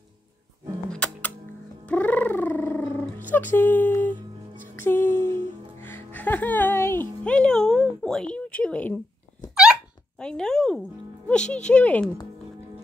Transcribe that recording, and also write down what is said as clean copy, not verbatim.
Soxy! Soxy! Hi! Hello! What are you chewing? I know! What's she chewing?